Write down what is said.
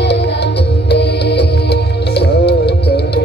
સતની.